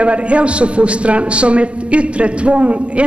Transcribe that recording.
Hälsofostran som ett yttre tvång.